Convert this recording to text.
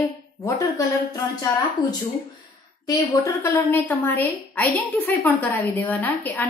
Water colour 3-4 આપું છું, તે વોટર કલરને તમારે આઈડેન્ટિફાઈ પણ કરાવી દેવાના કે આ.